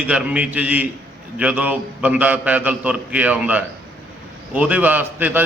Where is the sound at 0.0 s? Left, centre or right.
Centre.